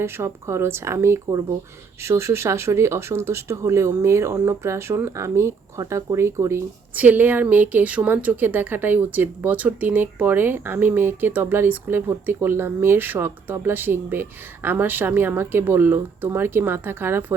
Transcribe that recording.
সব খরচ আমিই করব। শ্বশুর শাশুড়ি অসন্তুষ্ট হলেও মেয়ের অন্নপ্রাশন আমি ঘটা করেই করি। ছেলে আর মেয়েকে সমান চোখে দেখাটাই উচিত। বছর তিনেক পরে আমি মেয়েকে তবলার স্কুলে ভর্তি করলাম। মেয়ের শখ, তবলা শিখবে। আমার স্বামী আমাকে বলল, তোমার কি মাথা খারাপ?